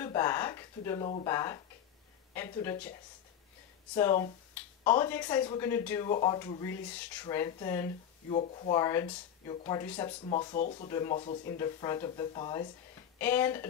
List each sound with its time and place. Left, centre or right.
0.0 s a sound: centre
2.3 s speech: centre
3.9 s speech: centre